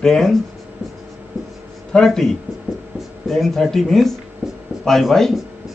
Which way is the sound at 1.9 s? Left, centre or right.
Centre.